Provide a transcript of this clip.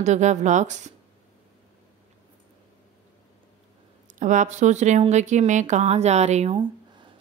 Durga vlogs. अब आप सोच रहे होंगे कि मैं कहाँ जा रही हूँ।